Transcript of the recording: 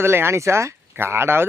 இல்லை யானிசா காடாவது.